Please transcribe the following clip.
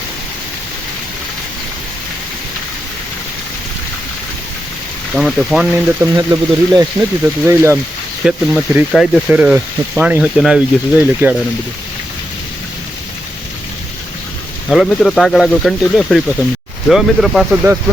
તમે તે ફોનની અંદર તમને એટલું બધું રિલેક્સ નથી થતું. જોઈ લે, આમ ખેતરમાંથી કાયદેસર પાણી હોય આવી ગયું છે. જોઈ લે કેળાને બધું. હાલો મિત્રો, તો આગળ આગળ કન્ટિન્યુ ફરી પાછા. જો મિત્રો, પાછો 10.